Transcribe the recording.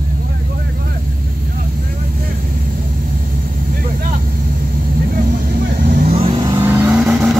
Go ahead, go ahead, go ahead. Yo, stay right there. Hey, stop. He's gonna put you in.